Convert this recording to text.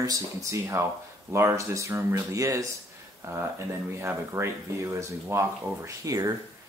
So you can see how large this room really is. And then we have a great view as we walk over here.